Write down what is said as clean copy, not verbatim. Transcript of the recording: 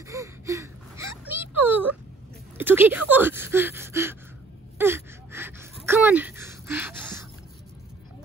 Meeple! It's okay. Oh. Come on.